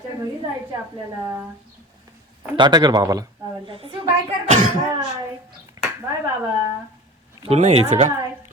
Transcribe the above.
घरी जायचे आपल्याला. टाटा कर बाबाला. बाबाला टाटा. बाय कर. बाय बाय बाबा. तुला नाही यायचं का? बाय.